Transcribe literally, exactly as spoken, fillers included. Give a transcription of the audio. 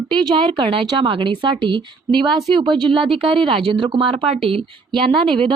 सुट्टी जाहीर करण्याच्या मागणीसाठी निवासी उपजिल्हाधिकारी राजेंद्रकुमार पाटील यांना निवेदन.